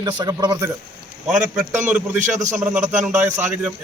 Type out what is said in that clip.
സഹപ്രവർത്തകർ വളരെ പെട്ടെന്ന് ഒരു പ്രതിഷേധ സമരം നടത്താനുണ്ടായ സാഹചര്യം.